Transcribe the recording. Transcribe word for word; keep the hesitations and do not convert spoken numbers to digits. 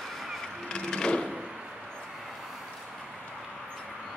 (no speech)